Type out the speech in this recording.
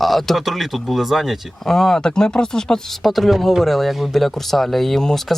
Патрулі тут були зайняті. А, так ми просто з патрулем говорили, якби біля Курсаля, і йому сказали.